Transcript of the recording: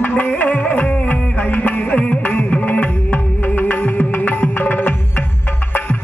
കൈതേ.